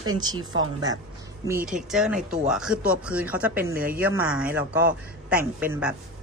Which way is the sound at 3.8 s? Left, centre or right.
Right.